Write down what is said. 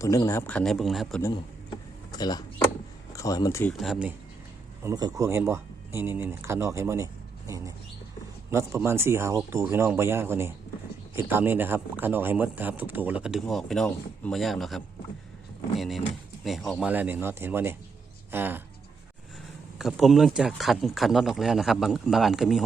ตัวหนึงนะครับ ขันให้เบิ่งนะครับ ตัวหนึง ใช่ละ เข้าให้มันถึกนะครับนี่ มันไม่เคยควงเห็นบ่นี่นี่นี่ขันออกเห็นบ่นี่นี่นี่ น็อตประมาณ4 5 6ตัวพี่น้องบ่ยากกว่านี้ เห็นตามนี้นะครับขันออกให้หมดนะครับทุกตัวแล้วก็ดึงออกพี่น้องมันบ่ยากหรอกครับ นี่นี่นี่นี่ออกมาแล้วนี่น็อตเห็นบ่นี่ ครับผมหลังจากขันน็อตออกแล้วนะครับ บางอันก็มี